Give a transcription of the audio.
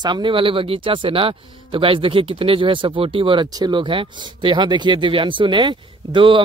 सामने वाले बगीचा से ना। तो गाइस देखिए कितने जो है सपोर्टिव और अच्छे लोग हैं। तो यहाँ देखिए दिव्यांशु ने 2